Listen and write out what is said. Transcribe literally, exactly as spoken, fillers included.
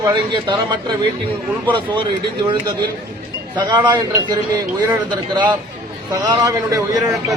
வழங்கிய தரமற்ற வீட்டின் உள்புற சுவர் இடிந்து விழுந்ததில் சகானா என்ற சிறுமி உயிரிழந்திருக்கிறார். சகானாவினுடைய உயிரிழப்பு.